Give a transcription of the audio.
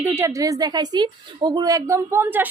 দুইটা ড্রেস দেখাইছি, ওগুলো একদম 50।